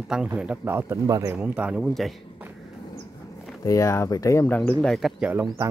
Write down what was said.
Tân, huyện Đất Đỏ, tỉnh Bà Rịa Vũng Tàu nha quý anh chị. Thì vị trí em đang đứng đây cách chợ Long Tân.